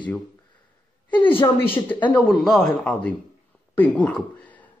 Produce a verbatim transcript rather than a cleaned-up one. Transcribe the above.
أنا jamais شت، أنا والله العظيم بنقول لكم.